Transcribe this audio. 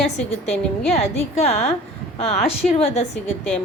ಸಿಗುತ್ತೆ ನಿಮಗೆ, ಅಧಿಕ ಆಶೀರ್ವಾದ ಸಿಗುತ್ತೆ.